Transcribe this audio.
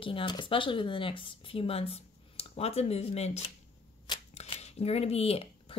Up, especially within the next few months. Lots of movement. And you're going to be